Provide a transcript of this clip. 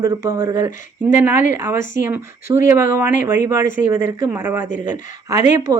கொண்டிருப்பவர்கள் இந்த நாளில் அவசியம் சூரிய பகவானை வழிபாடு செய்வதற்கு மறவாதீர்கள். அதே போல்.